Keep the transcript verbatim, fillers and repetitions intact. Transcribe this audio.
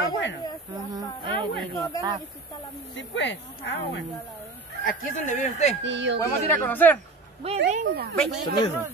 Ah, bueno. Uh-huh. Ah, bueno. Sí, pues. Ah, bueno. Aquí es donde vive usted. Sí, yo ¿Podemos ir a conocer? Bueno, venga. Venga.